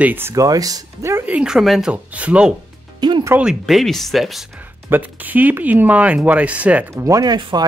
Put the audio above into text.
Updates, guys, they're incremental, slow, even probably baby steps, but keep in mind what I said, OneUI5